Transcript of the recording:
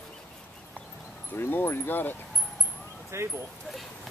Three more, you got it. The table.